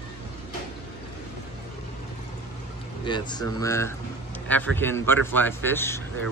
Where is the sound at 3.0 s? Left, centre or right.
Centre.